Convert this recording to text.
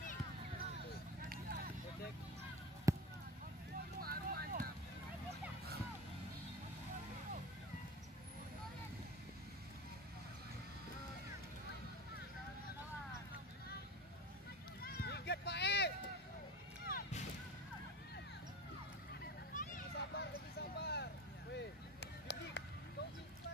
Gigit, Pak. Lebih sabar, lebih sabar. Weh, gigit. Kau.